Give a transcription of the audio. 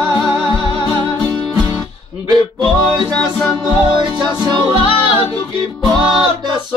Depois dessa noite a seu lado, o que importa é só.